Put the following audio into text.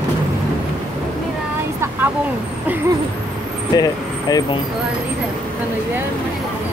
Mira, ahí está Avon. Avon. Cuando llueve,